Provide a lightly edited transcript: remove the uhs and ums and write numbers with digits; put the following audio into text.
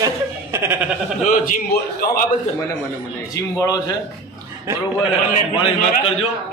જો જીમ આ બધું મને મને મને જીમ વાળો છે, બરોબર? વાત કરજો.